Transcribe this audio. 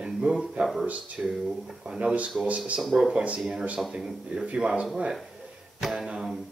And moved Peppers to another school, some Royal Poinciana or something, a few miles away. And